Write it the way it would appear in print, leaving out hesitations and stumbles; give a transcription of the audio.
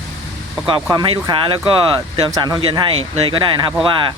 ประกอบคอมให้ลูกค้าแล้วก็เติมสารความเย็นให้เลยก็ได้นะครับ เพราะว่า